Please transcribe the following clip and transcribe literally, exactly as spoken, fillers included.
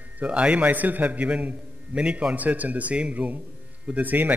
So I myself have given many concerts in the same room with the same.